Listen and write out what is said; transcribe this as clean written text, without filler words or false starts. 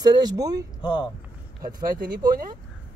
سرش بوی؟ ها. پتفایت نی پوینه؟